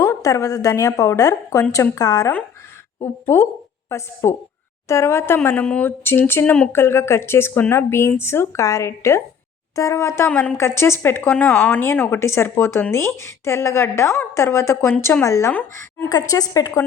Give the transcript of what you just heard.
తర్వాత ధనియా పౌడర్, కొంచెం కారం, ఉప్పు, పసుపు. తర్వాత మనము చిన్న చిన్న ముక్కలుగా కట్ చేసుకున్న బీన్స్, క్యారెట్. తర్వాత మనం కట్ చేసి పెట్టుకున్న ఆనియన్ ఒకటి సరిపోతుంది, తెల్లగడ్డ, తర్వాత కొంచెం అల్లం, కట్ చేసి పెట్టుకున్న.